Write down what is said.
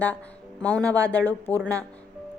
ಮೌನವಾದಳು ಪೂರ್ಣ.